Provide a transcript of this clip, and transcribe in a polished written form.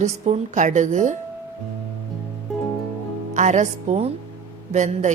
1 spoon கடுகு, அரை spoon வெந்தயம்.